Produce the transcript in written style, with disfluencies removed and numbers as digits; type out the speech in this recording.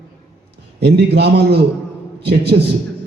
ఎన్ని గ్రామాల్లో చర్చెస్.